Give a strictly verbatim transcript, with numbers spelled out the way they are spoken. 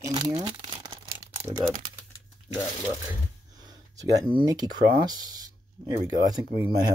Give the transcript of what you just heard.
In here. We got that look. So we got Nikki Cross. Here we go. I think we might have.